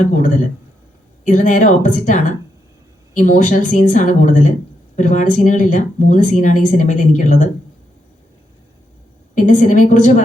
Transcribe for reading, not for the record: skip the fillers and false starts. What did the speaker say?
കൂടുതൽ. ഇതിൽ നേരെ ഓപ്പോസിറ്റാണ്, ഇമോഷണൽ സീൻസ് ആണ് കൂടുതൽ. ഒരുപാട് സീനുകളില്ല, 3 സീനാണ് ഈ സിനിമയിൽ എനിക്കുള്ളത്. പിന്നെ സിനിമയെക്കുറിച്ച്.